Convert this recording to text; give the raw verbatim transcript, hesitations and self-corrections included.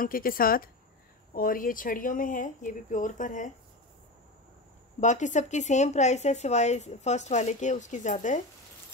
के साथ और ये छड़ियों में है, ये भी प्योर पर है। बाकी सबकी सेम प्राइस है सिवाय फर्स्ट वाले के, उसकी ज़्यादा है।